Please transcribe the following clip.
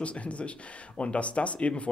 in sich und dass das eben